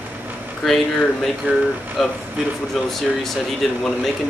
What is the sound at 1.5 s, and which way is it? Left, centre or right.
Speech, right.